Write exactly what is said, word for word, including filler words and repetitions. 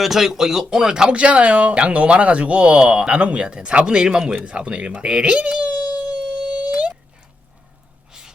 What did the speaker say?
저희 어, 이거 오늘 다 먹지 않아요. 양 너무 많아가지고 나눠 무야 돼. 사분의 일만 무야 돼. 사분의 일만.